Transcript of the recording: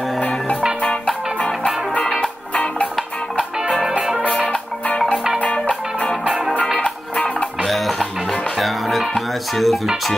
Well, he looked down at my silver chair.